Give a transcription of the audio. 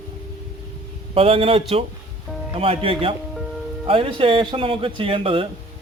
അപ്പോൾ അതങ്ങനെ വെച്ചു, അത് മാറ്റി വയ്ക്കാം. അതിന് ശേഷം നമുക്ക് ചെയ്യേണ്ടത്,